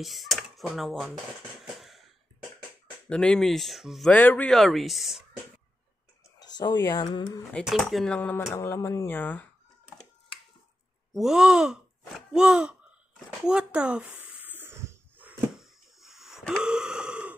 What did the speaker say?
For now on. The name is Variares. So, yan. I think yun lang naman ang laman niya. Wow! Wow! What the f...